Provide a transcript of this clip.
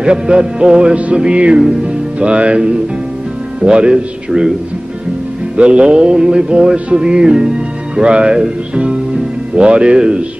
Help that voice of you find what is truth. The lonely voice of you cries, what is